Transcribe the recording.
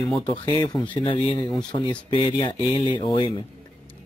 Moto G, funciona bien en un Sony Xperia L o M.